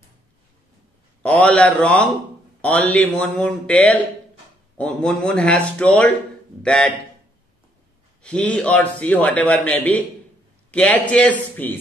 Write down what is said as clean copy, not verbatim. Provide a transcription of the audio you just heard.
All are wrong. Only Munmun has told that he or she, whatever may be, catches fish.